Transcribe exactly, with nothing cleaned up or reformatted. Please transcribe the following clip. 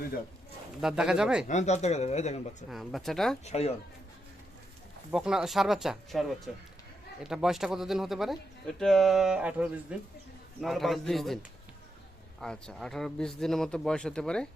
দুই দাঁত। দাঁত দেখা যাবে? হ্যাঁ, দাঁত দেখা যাবে। এই দেখেন বাচ্চা। হ্যাঁ, বাচ্চাটা সাইওয়াল। বকনা ষাঁড় বাচ্চা। ষাঁড় বাচ্চা। এটা বয়সটা কতদিন হতে পারে? এটা আঠারো বিশ দিন, না হলে বাইশ দিন। বিশ দিন। আচ্ছা, আঠারো বিশ দিনের মতো বয়স হতে পারে।